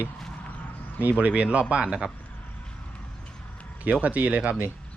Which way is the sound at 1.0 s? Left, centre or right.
Right.